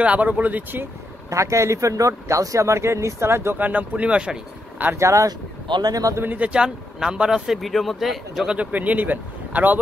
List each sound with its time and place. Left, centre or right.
0.0 s speech: right
1.3 s speech: right
3.5 s speech: right
4.9 s speech: right
5.9 s a man's voice: right
6.2 s speech: right; by 8.5 s centre
8.5 s speech: right